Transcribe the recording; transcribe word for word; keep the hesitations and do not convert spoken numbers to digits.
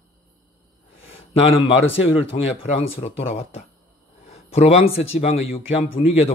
나는 마르세유를 통해 프랑스로 돌아왔다. 프로방스 지방의 유쾌한 분위기에도.